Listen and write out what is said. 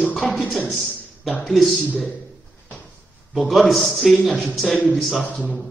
Your competence that placed you there. But God is saying, I should tell you this afternoon,